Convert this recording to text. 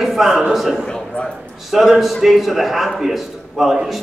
Found, listen, southern states are the happiest, while